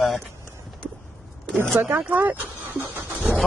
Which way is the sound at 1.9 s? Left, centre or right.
Right.